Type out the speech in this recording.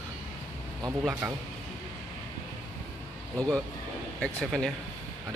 Lampu belakang, logo X7 ya. Ada.